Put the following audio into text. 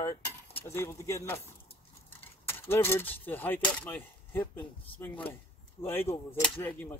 I was able to get enough leverage to hike up my hip and swing my leg over without dragging my